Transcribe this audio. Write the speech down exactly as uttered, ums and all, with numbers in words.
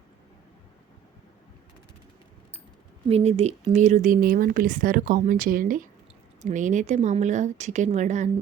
వినిది మీరు దీన్ని ఏమని పిలుస్తారో కామెంట్ చేయండి. నేనైతే మామూలుగా చికెన్ వడ అని.